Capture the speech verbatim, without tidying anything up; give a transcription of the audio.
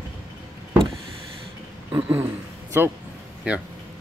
So, yeah.